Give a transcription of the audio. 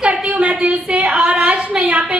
करती हूँ मैं दिल से। और आज मैं यहाँ पे।